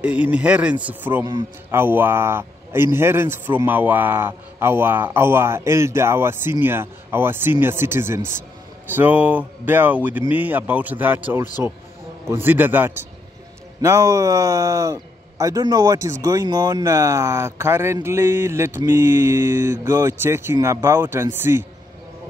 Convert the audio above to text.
Inheritance from our elder, our senior citizens. So bear with me about that also. Consider that. Now, I don't know what is going on currently. Let me go checking about and see.